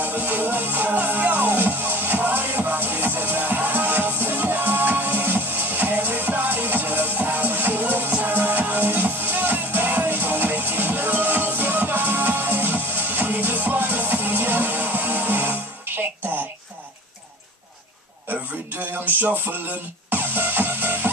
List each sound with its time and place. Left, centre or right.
0.0 s music: right
19.0 s music: right